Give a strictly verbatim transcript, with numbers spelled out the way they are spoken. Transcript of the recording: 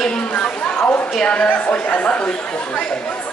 Eben auch gerne euch einmal durchgucken könnt.